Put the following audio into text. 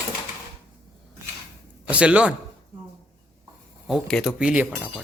હશે loan. Okay, તો પી લઈએ ફટાફટ.